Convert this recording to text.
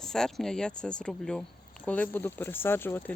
Серпня я це зроблю, коли буду пересаджувати.